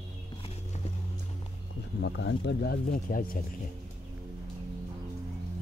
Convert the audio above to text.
कुछ मकान पर डाल दें क्या चल के।